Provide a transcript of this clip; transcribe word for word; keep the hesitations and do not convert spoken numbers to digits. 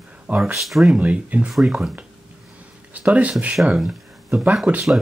are extremely infrequent. Studies have shown the backward slope.